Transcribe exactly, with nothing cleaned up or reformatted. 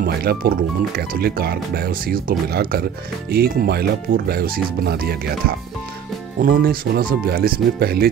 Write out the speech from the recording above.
Mylapore Roman Catholic arch diocese को मिलाकर एक माइलापुर डायोसीज बना दिया गया था। उन्होंने सोलह सौ बयालीस में पहले।